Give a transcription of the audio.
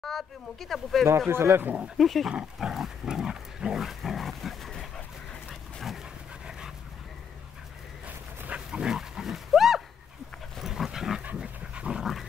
Αγάπη μου, κοίτα που παίρνει. Να αφήσω ελεύθερο. Όχι, όχι.